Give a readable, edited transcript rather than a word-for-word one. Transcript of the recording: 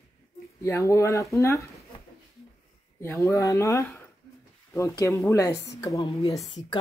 Yango wana kuna, yango wana. Donc mbula ya sika, makambo ya sika.